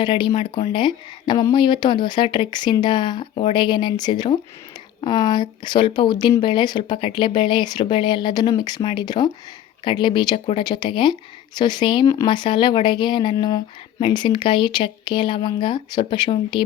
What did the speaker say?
Ready ಮಾಡಿಕೊಂಡೆ. ನಮ್ಮಮ್ಮ ಇವತ್ತು ಒಂದು ಹೊಸ ಟ್ರಿಕ್ಸಿಂದ ವಡೆಗೆ ನೆನೆಸಿದ್ರು. ಸ್ವಲ್ಪ ಉದ್ದಿನಬೇಳೆ, ಸ್ವಲ್ಪ ಕಡಲೆಬೇಳೆ, ಹೆಸ್ರುಬೇಳೆ ಎಲ್ಲದನ್ನು ಮಿಕ್ಸ್ ಮಾಡಿದರು, ಕಡಲೆ ಬೀಜ ಕೂಡ ಜೊತೆಗೆ. ಸೊ ಸೇಮ್ ಮಸಾಲೆ ವಡೆಗೆ ನಾನು ಮೆಣಸಿನ್ಕಾಯಿ, ಚಕ್ಕೆ, ಲವಂಗ, ಸ್ವಲ್ಪ ಶುಂಠಿ.